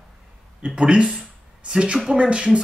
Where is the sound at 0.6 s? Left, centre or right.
Right.